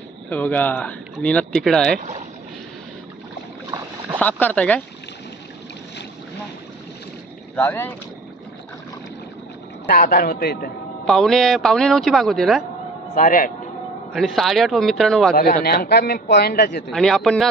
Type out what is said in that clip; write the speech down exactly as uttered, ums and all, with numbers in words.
हे बघा, निनाद तिकडं आहे. साफ करताय काय? जाऊया. आधार होतो इथं. पावणे पावणे नऊची बाग होते ना? साडेआठ. आणि साडेआठ मित्रांनो वाजले. बघा, नेमका मी पॉइंटलाच येतोय. आणि आपण ना.